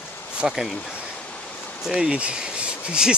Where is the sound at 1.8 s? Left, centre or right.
Centre.